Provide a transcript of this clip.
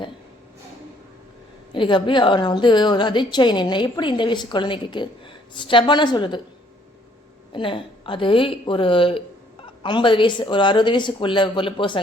எனக்கு அப்படியே நான் வந்து ஒரு அதிர்ச்சி. என்ன எப்படி இந்த வயசு குழந்தைக்கு ஸ்டெபானாக சொல்லுது என்ன, அது ஒரு 50 வயசு ஒரு 60 வயசுக்குள்ள உள்ள பர்சன்.